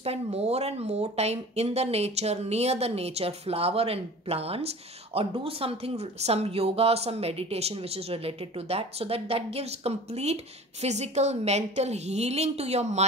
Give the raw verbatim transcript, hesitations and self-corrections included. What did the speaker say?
Spend more and more time in the nature, near the nature, flower and plants, or do something, some yoga or some meditation which is related to that, so that that gives complete physical, mental healing to your mind.